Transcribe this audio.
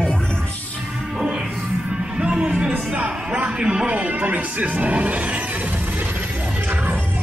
Boys, no one's gonna stop rock and roll from existing.